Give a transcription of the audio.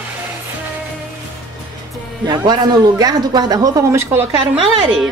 E agora no lugar do guarda-roupa vamos colocar uma lareira.